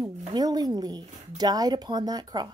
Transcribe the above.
Willingly died upon that cross.